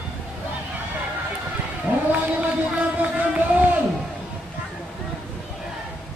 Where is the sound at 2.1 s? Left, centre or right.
Right.